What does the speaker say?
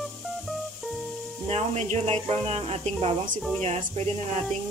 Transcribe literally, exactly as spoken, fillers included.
Now, medyo light brown na ang ating bawang sibuyas. Pwede na nating